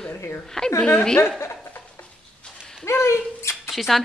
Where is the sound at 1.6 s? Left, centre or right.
Left.